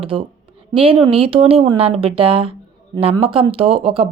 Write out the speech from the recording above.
నేను నీతోనే ఉన్నాను బిడ్డ. నమ్మకంతో ఒక.